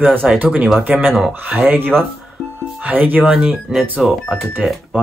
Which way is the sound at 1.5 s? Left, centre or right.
Right.